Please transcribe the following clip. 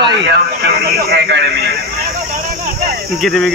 Academy.